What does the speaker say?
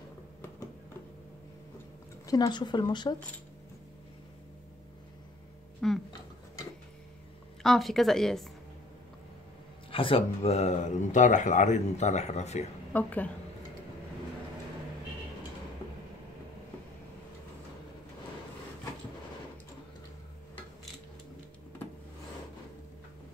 فينا نشوف المشط؟ في كذا قياس حسب المطارح العريض المطارح الرفيع. Okay.